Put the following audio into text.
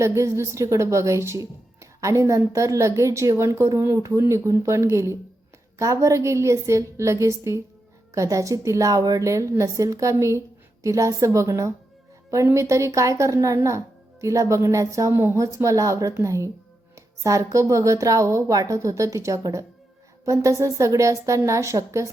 लगेच दुसरीकडे बघायची आणि नंतर लगेच जेवण करून उठून निघून पण गेली. का बरं गेली असेल लगेच ती? कदाचित तिला आवडलेल नसेल का मी तिला असं बघणं. पण मी तरी काय करणार ना, तिला बघण्याचा मोहच मला आवरत नाही. सारखं बघत राहावं वाटत होतं तिच्याकडं, पण तसं सगळे असताना शक्यच.